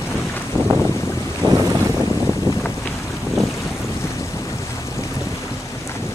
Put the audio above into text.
(no speech)